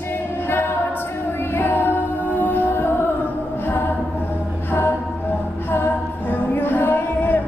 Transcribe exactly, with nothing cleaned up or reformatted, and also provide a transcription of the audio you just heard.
Out to you. Can you hear?